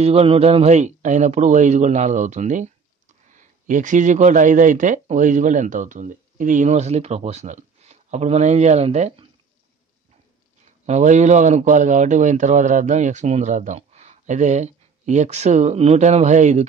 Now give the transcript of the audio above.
Equal 180 అయినప్పుడు why equal 4 అవుతుంది. X is equal 5 అయితే why equal ఎంత అవుతుంది? ఇది యూనివర్సల్లీ ప్రొపోర్షనల్. అప్పుడు మనం ఏం చేయాలంటే మన వై విలువ కనుక్కోవాలి కాబట్టి వై తర్వాత రాద్దాం, ఎక్స్ ముందు రాద్దాం. అయితే ఎక్స్ 185.